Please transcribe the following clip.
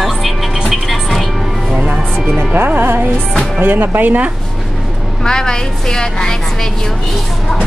Ayan na, sige na guys. Ayan na, bye na. Bye bye. See you at the next video.